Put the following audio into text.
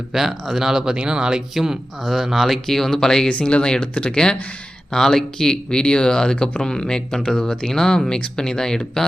அதனால் பார்த்திங்கன்னா நாளைக்கும், அதாவது நாளைக்கு வந்து பழைய கெஸ்ஸிங்கில் தான் எடுத்துகிட்ருக்கேன். நாளைக்கு வீடியோ அதுக்கப்புறம் மேக் பண்ணுறது பார்த்திங்கன்னா மிக்ஸ் பண்ணி தான் எடுப்பேன்.